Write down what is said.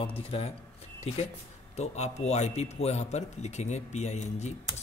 दिख रहा है, ठीक है। तो आप वो आईपी को यहाँ पर लिखेंगे PING।